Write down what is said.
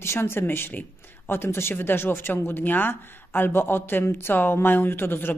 Tysiące myśli o tym, co się wydarzyło w ciągu dnia, albo o tym, co mają jutro do zrobienia.